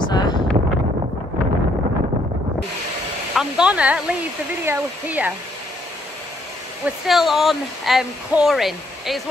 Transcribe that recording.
I'm gonna leave the video here. We're still on coring. It is